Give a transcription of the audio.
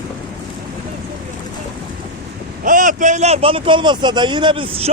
Evet beyler, balık olmasa da yine biz.